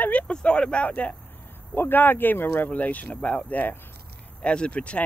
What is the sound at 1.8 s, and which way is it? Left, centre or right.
Speech, left.